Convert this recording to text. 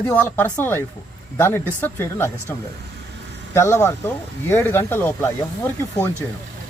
అది వాళ్ళ personal life, దాన్ని డిస్టర్బ్ చేయడం నాకు ఇష్టం లేదు. తెల్లవారితో 7 గంటల లోపల ఎవరికి ఫోన్ చేయను.